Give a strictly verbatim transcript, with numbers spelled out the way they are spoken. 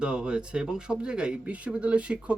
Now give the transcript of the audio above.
দেওয়া হয়েছে এবং সব জায়গায় বিশ্ববিদ্যালয়ের শিক্ষক।